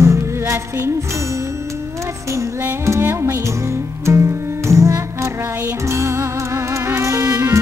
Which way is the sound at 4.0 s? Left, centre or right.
Right.